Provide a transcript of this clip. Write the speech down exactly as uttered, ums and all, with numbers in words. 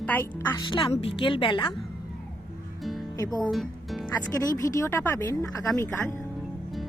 তাই আসলাম বিকেলবেলা এবং আজকের এই ভিডিওটা পাবেন আগামীকাল।